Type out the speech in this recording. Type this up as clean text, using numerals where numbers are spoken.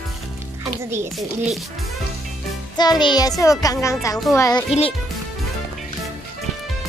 看这里也是有一粒，这里也是我刚刚长出来的一粒。